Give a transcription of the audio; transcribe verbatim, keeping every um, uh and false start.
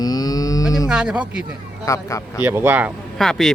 อันนี้งานเฉพาะกิจเนี่ย ครับครับเฮียบอกว่า ห้า ปี